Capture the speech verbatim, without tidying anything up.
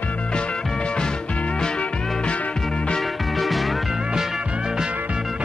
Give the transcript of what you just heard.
(no speech)